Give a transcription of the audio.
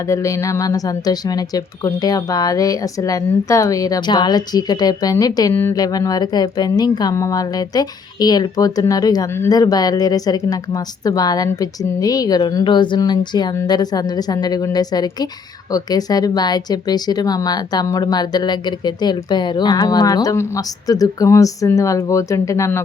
బాధలైనా మన సంతోషమైనా చెప్పుకుంటే ఆ బాధే అసలు ఎంత వేరే. చాలా చీకటి అయిపోయింది, 10-11 వరకు అయిపోయింది. ఇంకా అమ్మ వాళ్ళు అయితే ఇక వెళ్ళిపోతున్నారు. ఇక అందరు బయలుదేరేసరికి నాకు మస్తు బాధ అనిపించింది. ఇక 2 రోజుల నుంచి అందరూ సందడి సందడిగా ఉండేసరికి ఒకేసారి బాయ్ చెప్పేసిర్రు. మా తమ్ముడు మరదల దగ్గరికి అయితే వెళ్ళిపోయారు. నాకు మాత్రం మస్తు దుఃఖం వస్తుంది వాళ్ళు పోతుంటే. నన్ను.